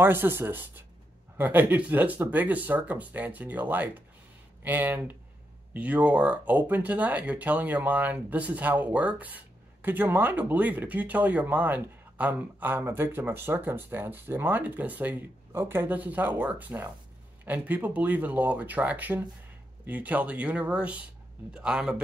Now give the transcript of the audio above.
Narcissist, right? That's the biggest circumstance in your life. And you're open to that. You're telling your mind, this is how it works. Because your mind will believe it. If you tell your mind, I'm a victim of circumstance, your mind is going to say, okay, this is how it works now. And people believe in law of attraction. You tell the universe, I'm a